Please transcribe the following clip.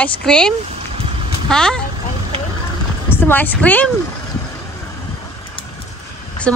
Ice cream? Ha? Gusto mo ice cream? Gusto mo?